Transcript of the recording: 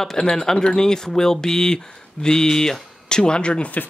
And then underneath will be the 250